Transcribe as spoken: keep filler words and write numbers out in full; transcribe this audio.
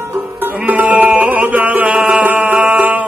مادرم.